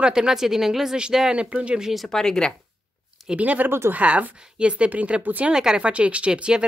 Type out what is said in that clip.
Terminație din engleză și de aia ne plângem și ni se pare grea. Ei bine, verbul to have este printre puținele care face excepție.